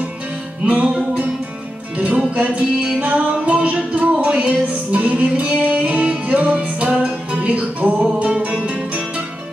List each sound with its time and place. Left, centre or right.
0.7 s music: right
2.0 s music: right